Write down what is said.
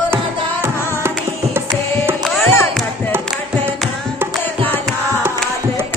राधा रानी से। बड़ा नटखट नंद का लाल।